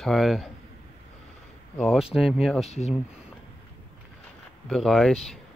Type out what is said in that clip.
Teil rausnehmen hier aus diesem Bereich.